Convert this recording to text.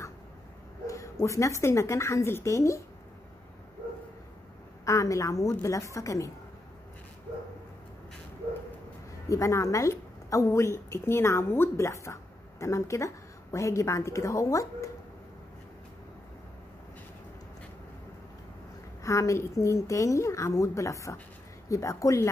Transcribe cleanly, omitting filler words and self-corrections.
وفي نفس المكان هنزل تاني اعمل عمود بلفة كمان. يبقى أنا عملت أول 2 عمود بلفة، تمام كده. وهاجي بعد كده اهوت هعمل 2 تاني عمود بلفة. يبقى كل